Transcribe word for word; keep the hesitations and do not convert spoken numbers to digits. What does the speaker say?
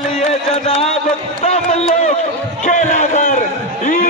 लिए जनाब तमलुक खेलाघर।